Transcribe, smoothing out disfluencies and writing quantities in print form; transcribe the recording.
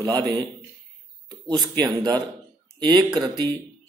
दें तो उसके अंदर 1 रत्ती।